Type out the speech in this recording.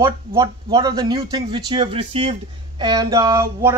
What are the new things which you have received, and what